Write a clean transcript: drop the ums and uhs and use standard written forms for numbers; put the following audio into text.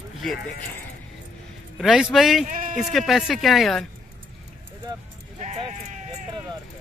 ये देखें रईस भाई, इसके पैसे क्या हैं यार?